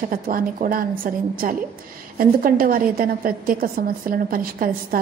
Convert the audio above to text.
మార్గదర్శకత్వాన్ని కూడా అనుసరించాలి. ఎందుకంటే వారు ఏదైనా ప్రత్యేక సమస్యలను పరిష్కరిస్తారు.